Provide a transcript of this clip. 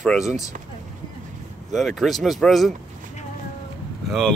Presents. Is that a Christmas present? No. Oh,